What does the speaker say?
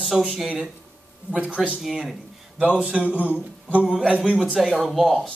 Associated with Christianity. Those who, as we would say, are lost.